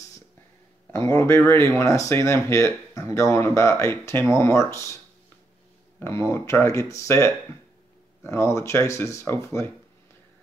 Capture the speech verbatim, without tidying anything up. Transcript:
I'm gonna be ready when I see them hit. I'm going about eight, ten Walmarts. I'm gonna try to get the set and all the chases, hopefully.